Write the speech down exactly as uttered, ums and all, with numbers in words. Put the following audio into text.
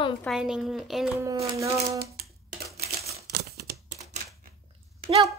I'm finding any more. No. Nope.